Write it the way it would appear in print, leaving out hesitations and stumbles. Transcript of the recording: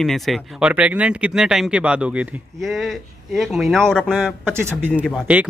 महीने से। और प्रेग्नेंट कितने टाइम के बाद हो गई थी? ये 1 महीना और अपने 25-26 दिन के बाद। 1